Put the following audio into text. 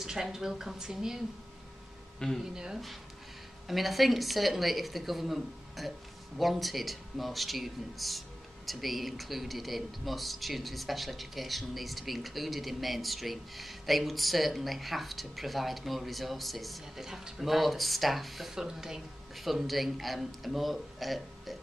Trend will continue, you know. I mean, I think certainly if the government wanted more students to be included in, more students with special educational needs to be included in mainstream, they would certainly have to provide more resources. Yeah, they'd have to provide more staff, the funding, more.